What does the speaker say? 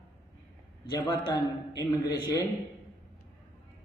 Jabatan Imigresen.